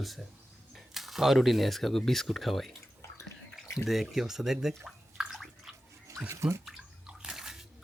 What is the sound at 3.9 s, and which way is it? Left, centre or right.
Speech, centre.